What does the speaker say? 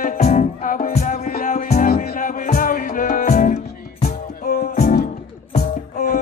I will, I will, I will, I will, I will, I will. Oh, oh.